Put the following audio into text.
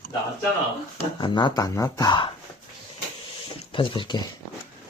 나왔잖아. 안 나왔다, 안 나왔다. 편집해줄게.